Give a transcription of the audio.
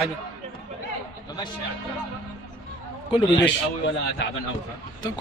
حاجة؟ بمشي يعني. كله بيمشي. قوي ولا تعبان قوي، فاهم؟ طب.